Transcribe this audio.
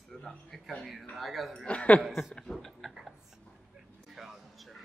E cammino dalla casa fino alla palestra. Cioè.